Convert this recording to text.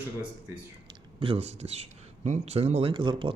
20 тисяч. Більше 20 тисяч. Ну, це не маленька зарплата.